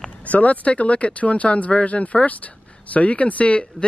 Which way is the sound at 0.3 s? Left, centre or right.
Left.